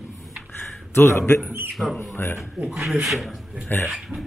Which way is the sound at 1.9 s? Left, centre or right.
Left.